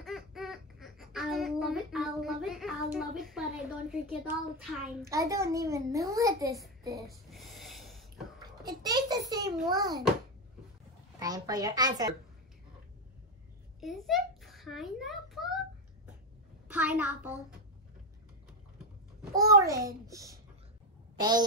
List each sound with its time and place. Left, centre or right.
0.0 s a sound: centre
4.6 s a child's voice: centre
6.8 s a sound: centre
7.1 s snort: centre
8.4 s a child's voice: centre
11.1 s a child's voice: centre
13.7 s a sound: centre
16.6 s a child's voice: centre
19.5 s a child's voice: centre